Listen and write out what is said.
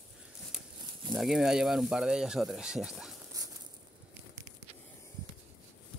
De aquí me va a llevar un par de ellas o tres, ya está.